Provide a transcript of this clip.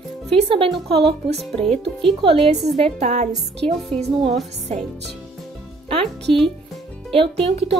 Fiz também no Color Plus preto e colei esses detalhes que eu fiz no offset. Aqui eu tenho que